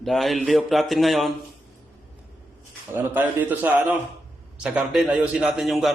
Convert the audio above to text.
Dahil day off natin ngayon, mag-ano tayo dito sa ano, sa garden, ayusin natin yung garden.